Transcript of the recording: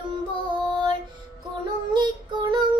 കുണുങ്ങി കുണുങ്ങി.